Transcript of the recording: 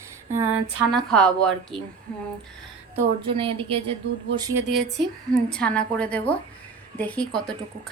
ছানা খাওয়াবো আর কি। তো ওর জন্য এদিকে যে দুধ বসিয়ে দিয়েছি, ছানা করে দেব, দেখি কতটুকু।